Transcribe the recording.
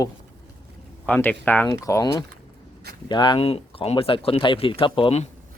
ความแตกต่างของ ยางของบริษัทคนไทยผลิตครับผม